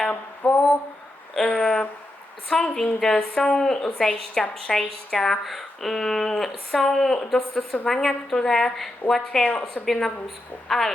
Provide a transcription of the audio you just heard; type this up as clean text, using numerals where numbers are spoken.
Bo są windy, są zejścia, przejścia, są dostosowania, które ułatwiają osobie na wózku, ale